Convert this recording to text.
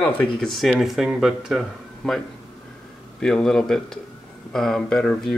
I don't think you can see anything, but might be a little bit better view.